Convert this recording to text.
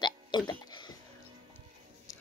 That and that.